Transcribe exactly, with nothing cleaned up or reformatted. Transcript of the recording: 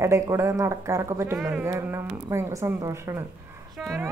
ഇടയിൽ കൂടെ നടക്കാനൊക്കെ പറ്റില്ല. അത് കാരണം ഭയങ്കര സന്തോഷമാണ്.